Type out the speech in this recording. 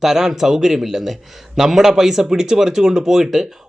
തരാൻ സൗകര്യമില്ലെന്നേ. നമ്മുടെ പൈസ പിടിച്ചു പറിച്ചു കൊണ്ട് പോയിട്ട്.